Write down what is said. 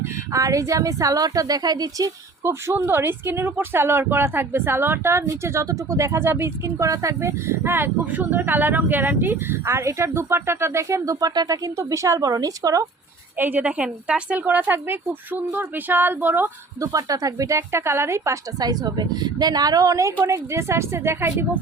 আর এই যে আমি সালোয়ারটা দেখাই দিচ্ছি, খুব সুন্দর স্কিনের উপর সালোয়ার করা থাকবে। সালোয়ারটা নিচে যতটুকু দেখা যাবে স্কিন করা থাকবে। হ্যাঁ, খুব সুন্দর কালার রং গ্যারান্টি। আর এটার দুপাট্টাটা দেখেন, দুপাট্টাটা কিন্তু বিশাল বড়, নিচ করো। এই যে দেখেন টার্সেল করা থাকবে, খুব সুন্দর বিশাল বড় দুপাট্টা থাকবে। এটা একটা কালারেই 5টা সাইজ হবে। দেন আরও অনেক অনেক ড্রেস আসছে, দেখাই দিব।